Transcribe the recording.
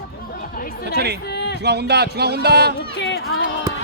Nice. 천천히. Nice. 중앙 온다. 중앙 온다. 오케이. 아.